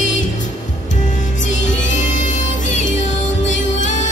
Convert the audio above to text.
To you, the only one.